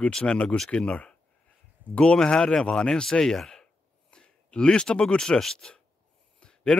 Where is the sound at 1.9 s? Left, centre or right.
Left.